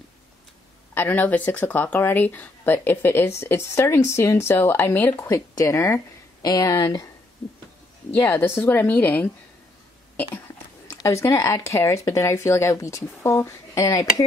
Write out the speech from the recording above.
I don't know if it's 6 o'clock already, but if it is, it's starting soon, so I made a quick dinner, and yeah, this is what I'm eating. I was gonna add carrots, but then I feel like I would be too full, and then I